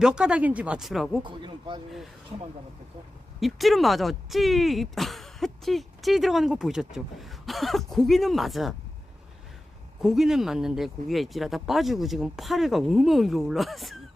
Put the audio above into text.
몇 가닥인지 맞추라고? 고기는 빠지고 초만 잡았겠죠? 입질은 맞아. 찌 들어가는 거 보셨죠? 고기는 맞아. 고기는 맞는데 고기가 입질하다 빠지고 지금 파래가 어마어마하게 올라왔어.